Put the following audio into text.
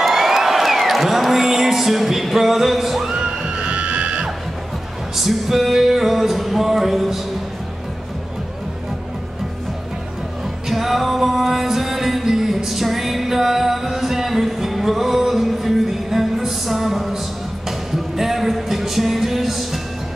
Man, we used to be brothers, superheroes and warriors, cowboys and Indians, train drivers, everything rolling through the endless summers. But everything changes.